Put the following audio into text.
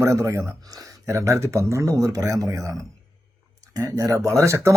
പറയാൻ തുടങ്ങിയതാണ്. ഞാൻ 2012 മുതൽ പറയാൻ തുടങ്ങിയതാണ്. ഞാൻ വളരെ ശക്തമായ.